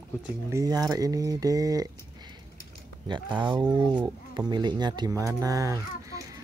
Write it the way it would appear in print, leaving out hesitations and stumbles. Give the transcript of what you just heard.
Kucing liar ini, Dek. Nggak tahu pemiliknya di mana.